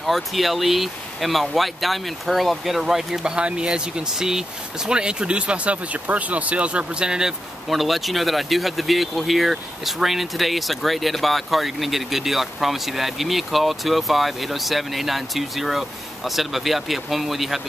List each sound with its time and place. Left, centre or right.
0.0 s speech: centre